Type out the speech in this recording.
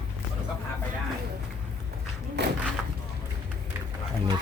ก็พาไปได้ อันนี้